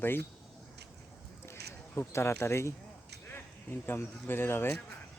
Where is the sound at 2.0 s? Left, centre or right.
Left.